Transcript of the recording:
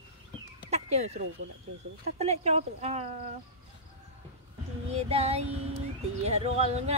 ដាក់ជើងស្រួលកូនដាក់ជើងស្រួលថាតម្លាក់ចោលទាំងអស់ទាដៃទារាល់។